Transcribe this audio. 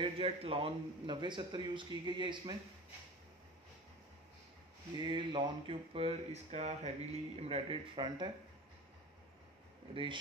Jet lawn 90-70 use की गई है इसमें। ये लॉन के ऊपर इसका heavily embroidered front है।